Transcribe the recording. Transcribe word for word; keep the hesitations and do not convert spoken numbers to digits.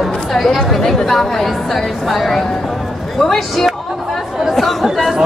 So everything about her is so inspiring. We wish you all the best for the song contest.